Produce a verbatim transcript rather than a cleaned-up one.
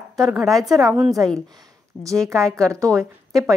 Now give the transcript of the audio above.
तर घडायचं राहून जाईल. जे काय करतोय ते.